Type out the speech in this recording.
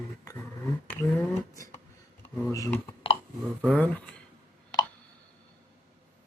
Вмикаємо прилад, ложимо наверх.